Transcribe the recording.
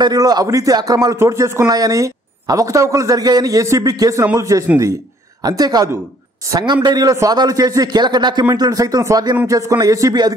డైరీలో అవినీతి అక్రమాలు చోటు చేసుకున్నాయని, అవకతవకలు జరిగాయని ఏసీబీ కేసు నమోదు చేసింది. అంతేకాదు, సంగం డైరీలో సోదాలు చేసి కీలక డాక్యుమెంట్లను సైతం స్వాధీనం చేసుకున్న ఏసీబీ.